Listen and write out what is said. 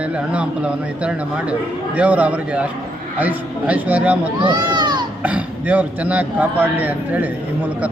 ಹಣ್ಣು ಹಂಪಲವನ್ನು ವಿತರಣೆ ಮಾಡಿ ದೇವರು ಅವರಿಗೆ ಐಶ್ವರ್ಯ ಮತ್ತು ದೇವರು ಚೆನ್ನಾಗಿ ಕಾಪಾಡಲಿ ಅಂತೇಳಿ ಈ ಮೂಲಕ.